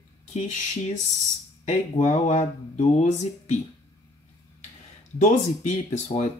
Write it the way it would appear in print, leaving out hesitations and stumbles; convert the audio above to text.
Que x é igual a 12π. 12π, pessoal, é